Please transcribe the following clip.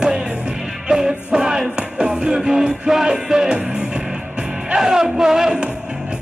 It's times of civil crisis. Hello, boys.